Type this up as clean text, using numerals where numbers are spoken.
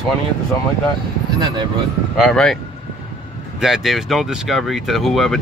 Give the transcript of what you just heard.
20th or something like that? In that neighborhood. All right. That there is no discovery to whoever.